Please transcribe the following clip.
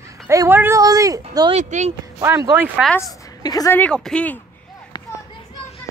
Hey, what are the only thing why I'm going fast? Because I need to go pee.